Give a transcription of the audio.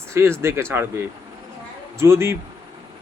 শেষ দেখে ছাড়বে। যদি।